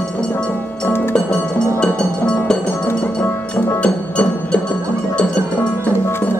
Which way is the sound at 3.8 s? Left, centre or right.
Left.